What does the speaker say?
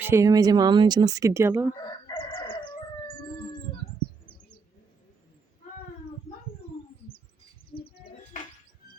Bir şey yemeyeceğimi anlayınca nasıl gidiyorlar?